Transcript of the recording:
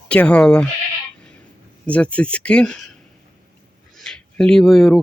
Тягала за цицьки лівою рукою.